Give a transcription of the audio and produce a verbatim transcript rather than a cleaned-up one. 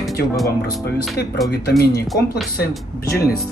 Хотів би вам розповісти про вітамінні комплекси в бджільництві.